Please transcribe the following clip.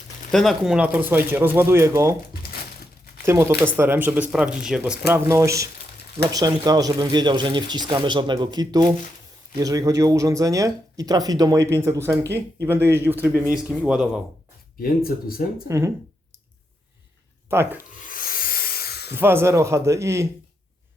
Ten akumulator, słuchajcie, rozładuję go tym oto testerem, żeby sprawdzić jego sprawność dla Przemka, żebym wiedział, że nie wciskamy żadnego kitu, jeżeli chodzi o urządzenie, i trafi do mojej 508 i będę jeździł w trybie miejskim i ładował. 508? Mhm. Tak. 2.0 HDI.